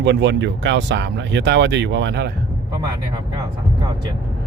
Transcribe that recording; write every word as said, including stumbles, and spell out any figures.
วนๆอยู่ เก้าสิบสาม แล้วเฮียต้าว่าจะอยู่ประมาณเท่าไหร่ ประมาณเนี่ยครับ เก้าสาม เก้าเจ็ด